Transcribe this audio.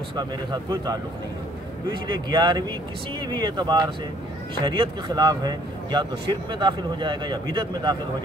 उसका मेरे साथ कोई ताल्लुक़ नहीं है। तो इसलिए 11वीं किसी भी एतबार से शरीयत के ख़िलाफ़ है, या तो शिर्क में दाखिल हो जाएगा या बिदअत में दाखिल हो जाएगा।